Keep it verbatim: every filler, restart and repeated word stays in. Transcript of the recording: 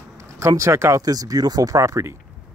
Come check out this beautiful property.